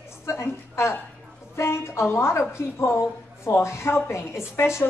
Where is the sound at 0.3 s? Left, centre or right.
Left.